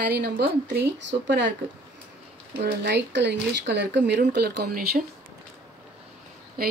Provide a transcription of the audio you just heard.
Saree number 3 சூப்பராக இருக்குது. ஒரு light colour English கலருக்கு maroon colour combination.